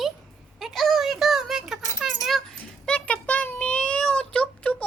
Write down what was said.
เอ็กโอเอ็กโอแม่กลับมาบ้านแล้วแม่กลับบ้านแล้วจุ๊บจุ๊บ